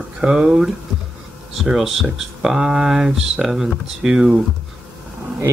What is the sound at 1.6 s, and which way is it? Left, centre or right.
Speech, centre.